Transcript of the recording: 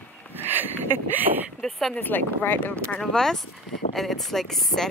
The sun is like right in front of us and it's like setting.